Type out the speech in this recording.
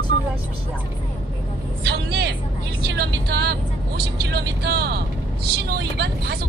주의하십시오. 성림 1km 앞 50km 신호위반 과속.